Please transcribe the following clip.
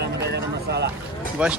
Bus.